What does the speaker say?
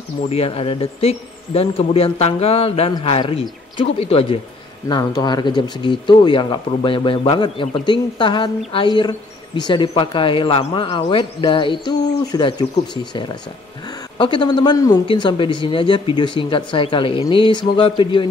kemudian ada detik, dan kemudian tanggal dan hari. Cukup itu aja. Nah, untuk harga jam segitu ya nggak perlu banyak-banyak banget. Yang penting tahan air, bisa dipakai lama, awet, dan itu sudah cukup sih saya rasa. Oke teman-teman, mungkin sampai di sini aja video singkat saya kali ini. Semoga video ini